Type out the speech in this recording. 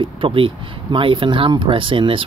Probably might even hand press in this.